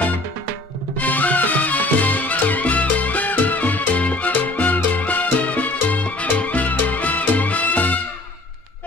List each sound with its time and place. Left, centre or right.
0.9 s music: left